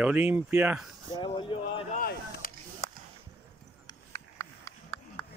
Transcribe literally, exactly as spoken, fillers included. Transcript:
Olimpia. Dai, voglio, dai.